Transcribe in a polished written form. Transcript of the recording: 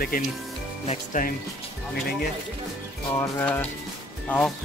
लेकिन next time मिलेंगे। और आओ।